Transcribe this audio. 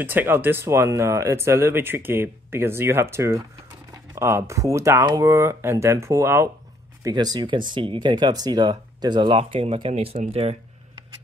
To take out this one, it's a little bit tricky because you have to pull downward and then pull out, because you can kind of see there's a locking mechanism there.